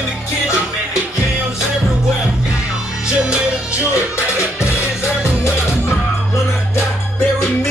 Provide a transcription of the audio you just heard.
In the kitchen, yams everywhere. Just made a jewel, I got bands everywhere. When I die, bury me.